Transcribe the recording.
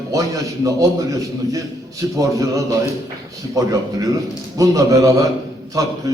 10 yaşında, 11 yaşındaki sporculara dahi spor yaptırıyoruz. Bununla beraber takı.